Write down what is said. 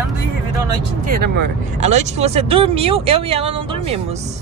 E revirou a noite inteira, amor. A noite que você dormiu, eu e ela não dormimos.